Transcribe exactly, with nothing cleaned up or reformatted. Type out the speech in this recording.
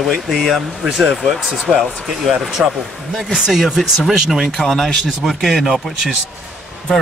The um, reserve works as well to get you out of trouble. The legacy of its original incarnation is the wood gear knob, which is very